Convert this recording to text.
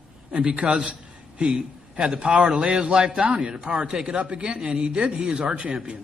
And because he had the power to lay his life down, he had the power to take it up again, and he did. He is our champion.